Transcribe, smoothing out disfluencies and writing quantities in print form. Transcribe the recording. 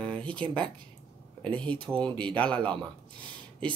He came back and then he told the Dalai Lama. He